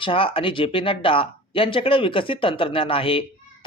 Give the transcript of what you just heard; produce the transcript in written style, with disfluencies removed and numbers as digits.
शहा आणि JP Nadda यांच्याकडे विकसित तंत्रज्ञान आहे.